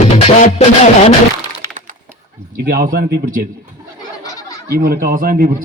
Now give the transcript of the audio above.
പാട്ടുപാടാൻ. ഇത് അവസാനം തീ പിടിച്ചത്, ഈ മുലക്ക് അവസാനം തീ പിടിച്ചത്.